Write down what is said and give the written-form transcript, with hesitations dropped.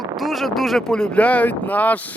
Дуже-дуже полюбляють наш.